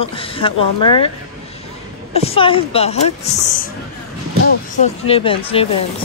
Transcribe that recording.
At Walmart, $5. Oh, look, new bins, new bins.